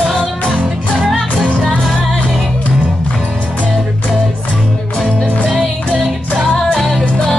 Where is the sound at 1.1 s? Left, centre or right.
Centre.